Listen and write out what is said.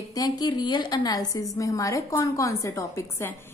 देखते हैं कि रियल एनालिसिस में हमारे कौन कौन से टॉपिक्स हैं।